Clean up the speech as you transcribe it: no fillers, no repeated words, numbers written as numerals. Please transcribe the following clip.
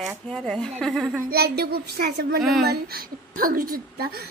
लायाखै आरो। लाड्डुखौ फिसासो मोनोमोन, एफा गिदिर।